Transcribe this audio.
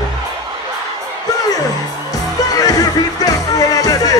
I give you that whole.